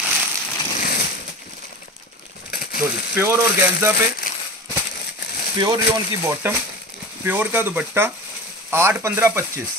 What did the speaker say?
तो जी pure organza पे pure rayon की बॉटम, प्योर का दुपट्टा, 8, 15, 25।